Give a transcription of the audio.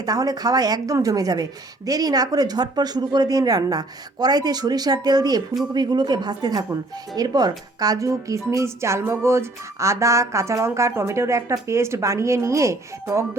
তাহলে খাওয়া একদম জমে যাবে। দেরি না করে ঝটপট শুরু করে দিন রান্না। কড়াইতে সরিষার তেল দিয়ে ফুলকপিগুলোকে ভাজতে থাকুন। এরপর কাজু, কিশমিশ, চালমগজ, আদা, কাঁচা লঙ্কা, টমেটোর একটা পেস্ট বানিয়ে নিয়ে টক।